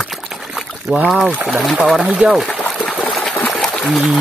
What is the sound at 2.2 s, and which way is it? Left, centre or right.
Speech, right.